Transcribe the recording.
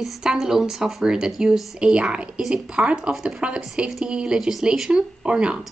Standalone software that uses AI, is it part of the product safety legislation or not?